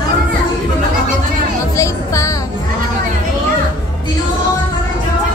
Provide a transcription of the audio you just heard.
Mag-flame pa.